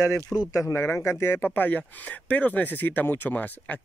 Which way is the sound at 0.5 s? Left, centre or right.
Left.